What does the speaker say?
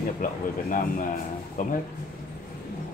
Nhập lậu về Việt Nam là cấm hết.